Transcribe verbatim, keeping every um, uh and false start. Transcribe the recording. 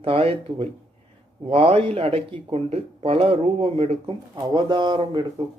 தாயத்துவை வாயில் அடக்கி கொண்டு பல ரூபம் எடுக்கும் அவதாரம் எடுக்க.